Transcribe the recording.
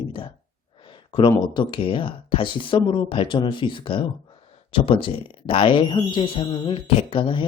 그럼 어떻게 해야 다시 썸으로 발전할 수 있을까요? 첫 번째, 나의 현재 상황을 객관화해야.